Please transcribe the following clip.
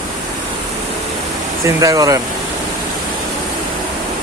চিন্তা করেন।